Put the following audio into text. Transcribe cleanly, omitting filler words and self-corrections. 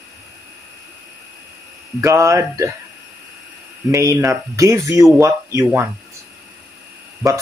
God may not give you what you want, but